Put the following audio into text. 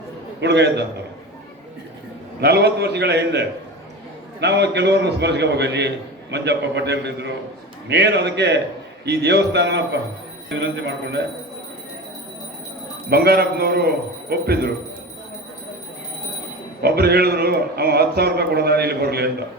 ಹುಡುಗ ಇದ್ದಂತ 40 ವರ್ಷಗಳ ಹಿಂದೆ ನಾವು ಕೆಲವರನ್ನು ಸ್ಮರಿಸ್ಕೋಬೇಕಲ್ಲಿ. ಮಂಜಪ್ಪ ಪಟೇಲ್ ಇದ್ರು. ಮೇನ್ ಅದಕ್ಕೆ ಈ ದೇವಸ್ಥಾನ ವಿನಂತಿ ಮಾಡಿಕೊಂಡೆ. ಬಂಗಾರಪ್ಪನವರು ಒಪ್ಪಿದ್ರು. ಒಬ್ಬರು ಹೇಳಿದ್ರು, ಅವ 10,000 ರೂಪಾಯಿ ಕೊಡೋದ, ಇಲ್ಲಿ ಬರಲಿ ಅಂತ.